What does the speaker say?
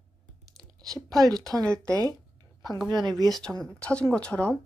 18N일 때 방금 전에 위에서 찾은 것처럼.